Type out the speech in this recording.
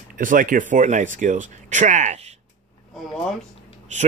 It's like your Fortnite skills. Trash! On mom's?